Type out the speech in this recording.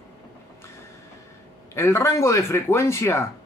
El rango de frecuencia